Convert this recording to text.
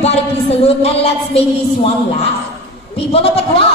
Everybody please salute and let's make this one loud. People of the crowd.